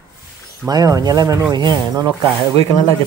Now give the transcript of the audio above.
ᱢᱟᱭᱳ, ᱧᱮᱞᱮ ᱢᱮ ᱱᱩᱭ, ᱦᱮᱸ, ᱱᱚᱜᱼᱚ ᱱᱚᱝᱠᱟ ᱟᱹᱜᱩᱭ ᱠᱟᱱᱟᱞᱮ᱾